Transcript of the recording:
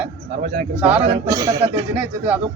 ಸಾರ್ವಜನಿಕ ಸಾರ್ವಜನಿಕ ತಲುಪ್ತಕ್ಕಂಥ ಯೋಜನೆ ಜೊತೆ ಅದು.